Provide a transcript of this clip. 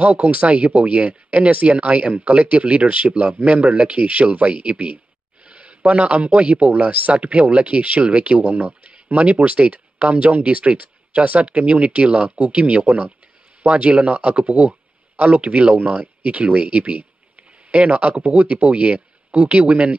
Khongsai hipau ye NSCN-IM collective leadership lo member lakhi shiluvai ipi. Pano amqo hipau lo sakipheu lakhi shiluvekeu ghenguno Manipur State, Kamjong District, Chassad Community lo Kukimi qono pa je lono aküpüghü alokivi lono ikhilue ipi. Eno aküpüghü tipau ye Kuki Women